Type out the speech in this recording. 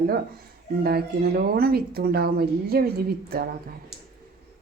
ഉണ്ടാക്കി നല്ലോണം വിത്തുണ്ടാകും, വലിയ വലിയ വിത്തുകളൊക്കെ.